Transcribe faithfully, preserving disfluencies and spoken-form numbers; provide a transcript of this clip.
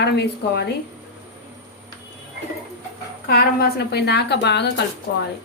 కారం వేసుకోవాలి. కారం వాసన పోయినాక బాగా కలుపుకోవాలి.